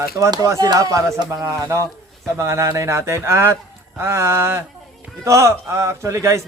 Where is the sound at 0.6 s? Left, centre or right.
Right.